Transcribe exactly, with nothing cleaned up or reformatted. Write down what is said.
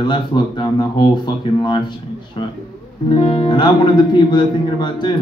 Left lockdown, their whole fucking life changed, right? And I'm one of the people that are thinking about doing